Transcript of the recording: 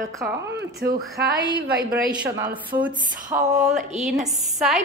Welcome to High Vibrational Foods Hall in Cyprus.